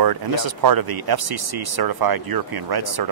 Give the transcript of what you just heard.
And this is part of the FCC certified, European Red certified.